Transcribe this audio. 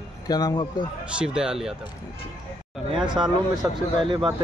क्या नाम है आपका? शिवदयाल यादव। नया सालों में सबसे पहले बात।